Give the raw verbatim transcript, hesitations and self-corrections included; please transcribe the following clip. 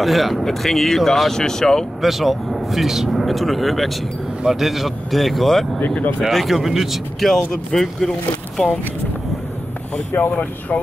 Ja. Het ging hier, daar, zus, zo. Best wel vies. En toen een urbexie. Maar dit is wat dik hoor. Dikker dan Ja. Dikke munitie kelder, bunker onder het pand. Van de kelder was je schoon.